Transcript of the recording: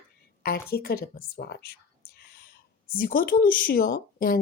Erkek arımız var. Zigot oluşuyor. Yani